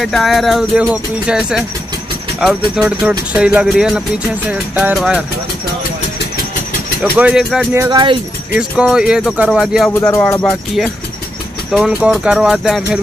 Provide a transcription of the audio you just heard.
Tyre अब देखो पीछे से, अब तो थोड़ी थोड़ी सही लग रही है ना पीछे से टायर वायर, तो कोई दिक्कत नहीं है गाइस। इसको ये तो करवा दिया, अब उधर वाला बाकी है तो उनको और करवाते हैं फिर।